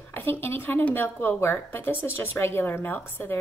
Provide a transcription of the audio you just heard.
I think any kind of milk will work, but this is just regular milk, so